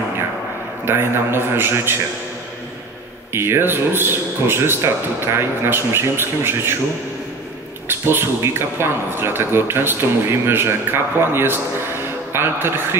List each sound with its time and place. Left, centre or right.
0.8 s speech: right
3.3 s speech: right
8.0 s speech: right